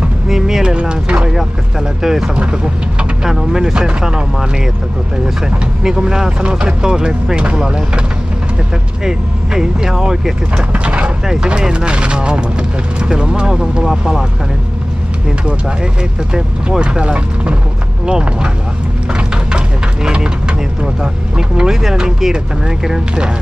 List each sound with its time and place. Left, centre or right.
0.3 s speech: centre
2.3 s speech: right
5.9 s speech: centre
9.0 s speech: centre
10.5 s speech: right
11.2 s speech: centre
15.4 s speech: centre
19.1 s speech: centre